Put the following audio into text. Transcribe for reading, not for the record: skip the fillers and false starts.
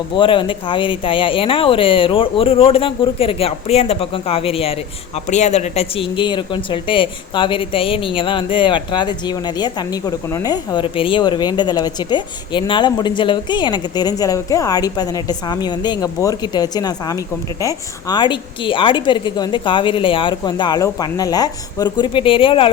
போரை வந்து காவேரி தாயா, ஏன்னா ஒரு ரோடு தான் குறுக்க இருக்குது, அப்படியே அந்த பக்கம் காவேரி ஆறு, அப்படியே அதோட டச்சு இங்கேயும் இருக்கும்னு சொல்லிட்டு காவேரி தாயே நீங்கள் தான் வந்து வற்றாத ஜீவநதியாக தண்ணி கொடுக்கணும்னு ஒரு பெரிய ஒரு வேண்டுதலை வச்சுட்டு என்னால் முடிஞ்ச அளவுக்கு எனக்கு தெரிஞ்ச அளவுக்கு ஆடி 18 சாமி வந்து எங்கள் போர்க்கிட்ட வச்சு நான் சாமி கும்பிட்டுட்டேன். ஆடிப்பெருக்குக்கு வந்து காவேரியில் யாருக்கும் வந்து அலோவ் பண்ணலை. ஒரு குறிப்பிட்ட ஏரியாவில்.